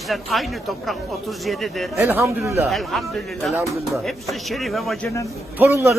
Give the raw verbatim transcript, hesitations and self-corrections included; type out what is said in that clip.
Aynı toprak otuz yedidir. Elhamdülillah. Elhamdülillah. Elhamdülillah. Hepsi Şerife Bacı'nın Torunları.